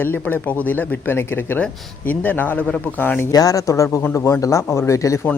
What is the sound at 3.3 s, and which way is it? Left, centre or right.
Speech, left.